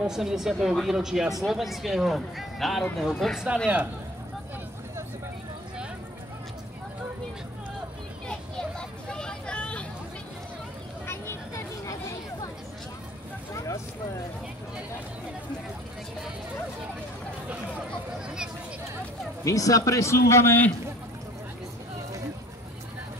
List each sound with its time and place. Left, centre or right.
0.0 s speech: centre
3.6 s speech: right
8.3 s vehicle: centre
11.1 s vehicle: left
19.4 s speech: left